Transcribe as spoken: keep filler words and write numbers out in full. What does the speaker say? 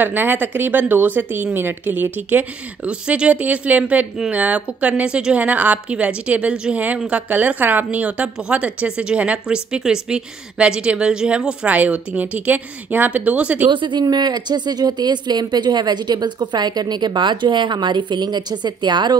करना है तकरीबन दो से तीन मिनट के लिए, ठीक है। उससे जो है तेज़ फ्लेम पे कुक करने से जो है ना आपकी वेजिटेबल जो है उनका कलर ख़राब नहीं होता, बहुत अच्छे से जो है ना crispy crispy vegetable जो है वो फ्राई होती हैं, ठीक है। यहाँ पे दो से दो से तीन मिनट अच्छे से जो है तेज़ फ्लेम पे जो है वेजिटेबल्स को फ्राई करने के बाद जो है हमारी फिलिंग अच्छे से तैयार हो।